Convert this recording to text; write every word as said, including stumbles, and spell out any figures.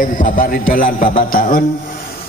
Bapak Ridho lan Bapak Taun.